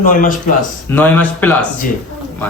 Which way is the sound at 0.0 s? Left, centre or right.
Left.